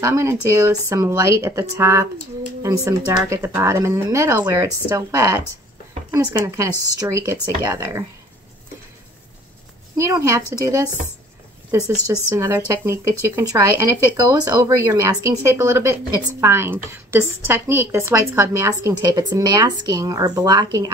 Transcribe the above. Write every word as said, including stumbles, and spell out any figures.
I'm gonna do some light at the top and some dark at the bottom. In the middle where it's still wet, I'm just gonna kinda streak it together. You don't have to do this. This is just another technique that you can try. And if it goes over your masking tape a little bit, it's fine. This technique, that's why it's called masking tape. It's masking or blocking